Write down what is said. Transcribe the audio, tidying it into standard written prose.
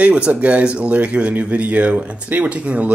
Hey, what's up guys? Larry here with a new video, and today we're taking a look